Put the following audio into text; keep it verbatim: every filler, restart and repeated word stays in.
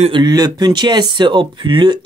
Le puntjes op le.